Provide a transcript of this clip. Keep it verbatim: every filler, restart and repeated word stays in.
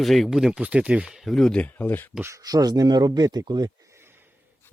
Вже їх будемо пустити в люди. Але ж бо ж що ж з ними робити, коли